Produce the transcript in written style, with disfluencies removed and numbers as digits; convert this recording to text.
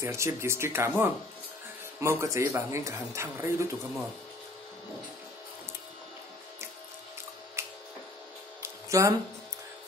Serchhip District ah maw mo ka chei vangin ka han thang rei lutuk a maw. Chuan.